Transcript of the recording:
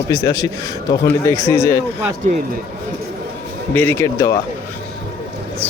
অফিসে আসি, তখনই দেখছি যে ব্যারিকেড দেওয়া।